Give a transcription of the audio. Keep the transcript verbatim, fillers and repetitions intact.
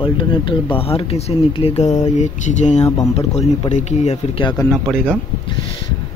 Alternator बाहर कैसे निकलेगा ये चीज़ें, यहाँ बम्पर खोलनी पड़ेगी या फिर क्या करना पड़ेगा।